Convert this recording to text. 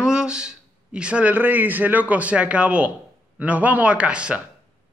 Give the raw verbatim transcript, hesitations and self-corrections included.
Y sale el rey y dice: loco, se acabó, nos vamos a casa.